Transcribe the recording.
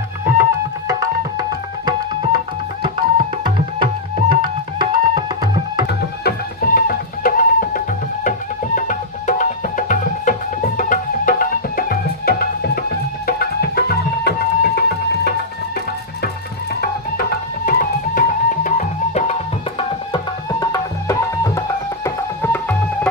(no speech)